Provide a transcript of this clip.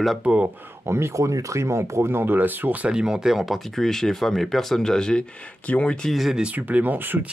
L'apport en micronutriments provenant de la source alimentaire, en particulier chez les femmes et les personnes âgées qui ont utilisé des suppléments, soutient.